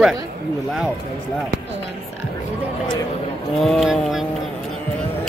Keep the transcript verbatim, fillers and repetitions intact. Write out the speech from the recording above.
Right. You were loud. That was loud. Oh, I'm sorry. Is that better? Uh,